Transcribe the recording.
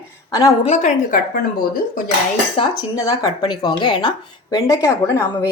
ஆனால் உருளைக்கிழங்கு கட் பண்ணும்போது கொஞ்சம் நைஸாக சின்னதாக கட் பண்ணிக்கோங்க. ஏன்னா வெண்டைக்காய் கூட நாம்.